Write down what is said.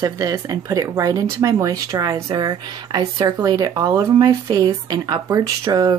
Of this and put it right into my moisturizer. I circulate it all over my face in upward strokes.